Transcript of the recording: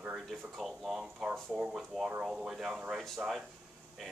Very difficult long par 4 with water all the way down the right side.